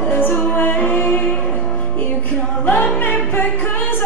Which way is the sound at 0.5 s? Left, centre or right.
Left.